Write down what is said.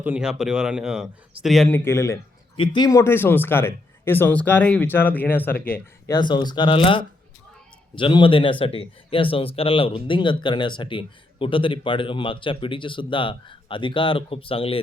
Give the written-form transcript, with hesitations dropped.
ह्या परिवाराने, स्त्रियांनी केलेले आहे. किती मोठे संस्कार आहेत. हे संस्कारही विचारात घेण्यासारखे. या संस्काराला जन्म देण्यासाठी, या संस्काराला वृद्धिंगत करण्यासाठी कुठंतरी मागच्या पिढीचे सुद्धा अधिकार खूप चांगले आहेत.